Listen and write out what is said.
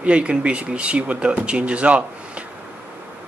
Yeah, you can basically see what the changes are.